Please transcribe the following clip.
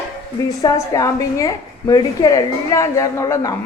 Visa stamping, medical എല്ലാം ചേർന്നുള്ള.